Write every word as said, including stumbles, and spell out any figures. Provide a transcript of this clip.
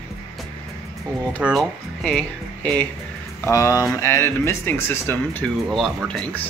A little turtle. Hey, hey. Um, added a misting system to a lot more tanks.